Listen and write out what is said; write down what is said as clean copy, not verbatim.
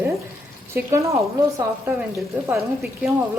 சிக்கனும் அவ்வளோ சாஃப்டாக வெந்திருக்கு பாருங்கள். பிக்கவும் அவ்வளோ.